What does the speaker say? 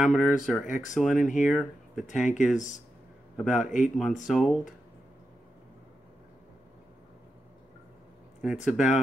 Parameters are excellent in here. The tank is about 8 months old, and it's about